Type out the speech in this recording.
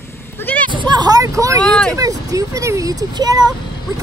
Look at this. This is what hardcore YouTubers do for their YouTube channel. We